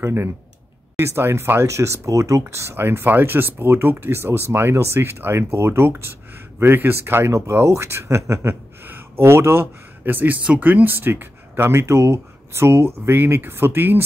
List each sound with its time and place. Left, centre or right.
0.0 s speech: right